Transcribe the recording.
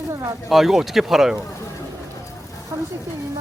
아, 이거 어떻게 팔아요? 30개.